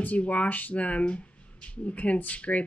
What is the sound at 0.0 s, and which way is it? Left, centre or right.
Speech, left.